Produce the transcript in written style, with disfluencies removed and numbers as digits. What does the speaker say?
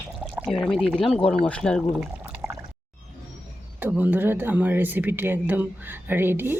এবার আমি দিয়ে দিলাম গরম মশলার গুঁড়ো। তো বন্ধুরা, আমার রেসিপিটি একদম রেডি।